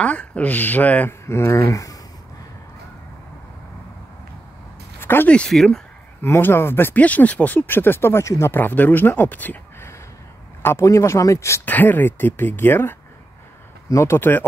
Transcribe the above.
Że w każdej z firm można w bezpieczny sposób przetestować naprawdę różne opcje. A ponieważ mamy cztery typy gier, no to te